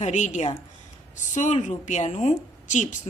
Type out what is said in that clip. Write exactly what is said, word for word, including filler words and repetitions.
ખરીદ્યા. સોળ રૂપિયાનું ચિપ્સ.